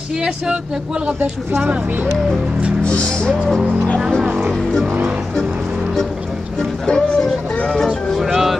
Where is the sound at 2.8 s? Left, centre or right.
Left.